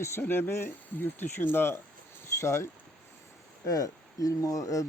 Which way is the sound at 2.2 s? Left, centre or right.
Left.